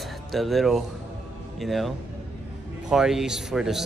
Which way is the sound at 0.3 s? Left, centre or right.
Centre.